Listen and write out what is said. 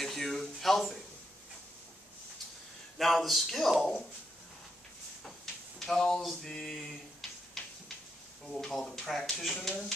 You healthy. Now the skill tells the, what we'll call the practitioner.